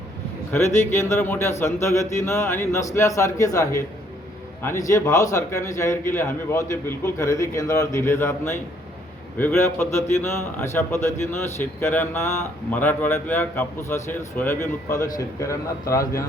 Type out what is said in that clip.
खरेदी केंद्र मोठ्या संथगतीनं आणि नसल्यासारखेच आहेत आणि जे भाव सरकारने जाहीर केले हमी भाव, ते बिलकुल खरेदी केंद्रावर दिले जात नाही. वेगळ्या पद्धतीनं, अशा पद्धतीनं शेतकऱ्यांना, मराठवाड्यातल्या कापूस असेल, सोयाबीन उत्पादक शेतकऱ्यांना त्रास देण्याचं.